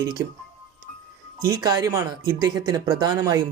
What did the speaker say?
ഈ കാര്യമാണ് ഇദ്ദേഹത്തിന് പ്രധാനമായും.